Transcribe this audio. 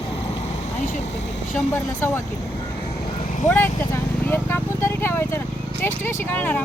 80 रुपये kilo, 100ला 1.25 kilo. गोड आहेत का चांगले? एक कापून तरी ठेवायचं ना. टेस्ट कशी कळणार?